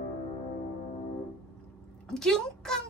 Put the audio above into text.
循環。